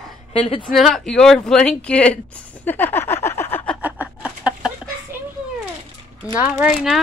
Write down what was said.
And it's not your blanket. Put this in here. Not right now.